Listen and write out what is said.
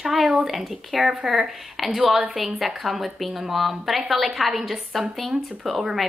Child and take care of her and do all the things that come with being a mom. But I felt like having just something to put over my